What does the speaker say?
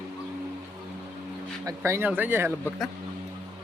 આજ ફાઇનલ થઈ જાય લગભગ.